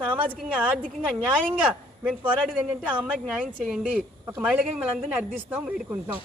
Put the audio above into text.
సామాజికంగా, ఆర్థికంగా, న్యాయంగా మేము పోరాడేది ఏంటంటే ఆ అమ్మాయికి న్యాయం చేయండి. ఒక మహిళగా మిమ్మల్ని అందరినీ అర్థిస్తున్నాం, వేడుకుంటున్నాం.